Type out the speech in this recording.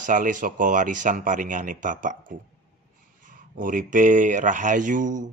Asale saka warisan paringane bapakku. Uripe rahayu.